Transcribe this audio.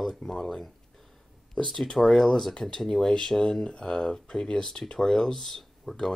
Modeling. This tutorial is a continuation of previous tutorials. We're going